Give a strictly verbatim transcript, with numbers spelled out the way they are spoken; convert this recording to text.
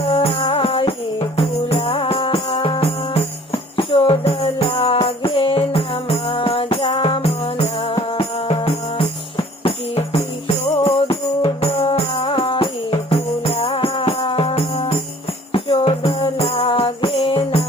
आई तुला, शोध लागेना माझ्या मना. किती शोधू ग आई तुला, शोध लागेना.